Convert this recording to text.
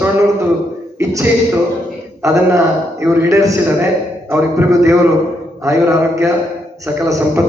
ಬಸವಣ್ಣವ್ರದ್ದು ಇಚ್ಛೆ ಇತ್ತು, ಅದನ್ನ ಇವರು ಈಡೇರಿಸಿದ್ದಾರೆ. ಅವರಿಬ್ಬರಿಗೂ ದೇವರು ಆಯುರ ಆರೋಗ್ಯ ಸಕಲ ಸಂಪತ್ತು.